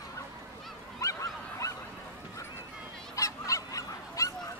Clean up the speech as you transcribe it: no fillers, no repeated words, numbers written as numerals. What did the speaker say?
(no speech)